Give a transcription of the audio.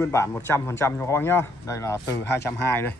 Nguyên bản 100% cho các bác nhá. Đây là từ 220 đây.